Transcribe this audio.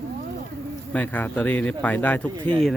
แม่ค้าลอตเตอรี่นี่ไปได้ทุกที่